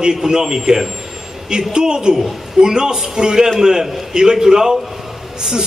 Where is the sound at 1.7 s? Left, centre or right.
Right.